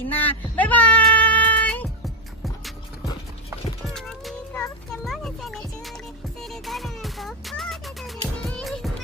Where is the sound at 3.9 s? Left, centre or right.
Centre.